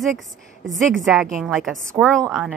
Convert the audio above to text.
Zigzagging like a squirrel on